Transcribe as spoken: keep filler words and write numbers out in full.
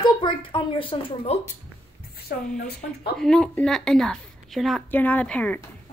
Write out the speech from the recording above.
Go break um your son's remote. So no SpongeBob. No, not enough. You're not. You're not a parent.